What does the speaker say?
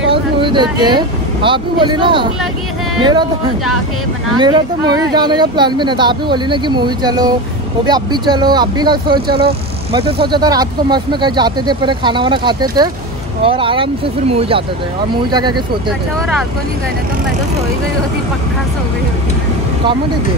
Movie देखते हैं। आप ही बोली ना, लगी है मेरा तो जाके बना। मेरा तो मूवी जाने का प्लान भी नहीं था। आप ही बोली ना कि मूवी चलो, वो भी अब भी चलो, अब भी कल सो चलो। मैं तो सोचा था रात को मस्त में कहीं जाते थे, पहले खाना वाना खाते थे और आराम से फिर मूवी जाते थे और मूवी जाके आके सोते थे। अच्छा, वो रात को नहीं गए ना तो मैं तो सो ही गई होती, पक्का सो गई होती। काम देखिए।